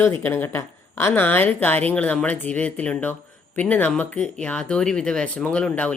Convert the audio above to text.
പരിശോധിക്കണം കേട്ടോ. ആ 4 കാര്യങ്ങൾ നമ്മളെ ജീവിതത്തിലുണ്ടോ, പിന്നെ നമുക്ക് യാതൊരുവിധ വിഷമങ്ങളും ഉണ്ടാവില്ല.